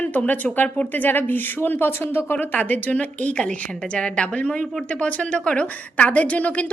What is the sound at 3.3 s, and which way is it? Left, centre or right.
A woman's voice, left.